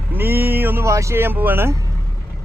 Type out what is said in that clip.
ഇനി ഒന്ന് വാഷ് ചെയ്യാൻ പോവാണ്.